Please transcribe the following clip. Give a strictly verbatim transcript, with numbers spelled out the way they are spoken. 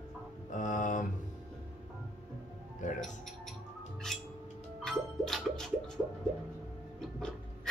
Um, there it is.